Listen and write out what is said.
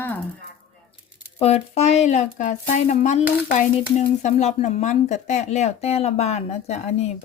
เปิดไฟแล้วก็ใส่น้ำมันลงไปนิดนึงสำหรับน้ำมันก็แต่แล้วแต่ละบ้านนะจ๊ะอันนี้